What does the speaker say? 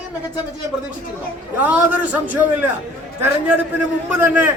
മികച്ച വിജയം പ്രതീക്ഷിച്ചിരുന്നു? യാതൊരു സംശയവുമില്ല. തെരഞ്ഞെടുപ്പിന് മുമ്പ് തന്നെ.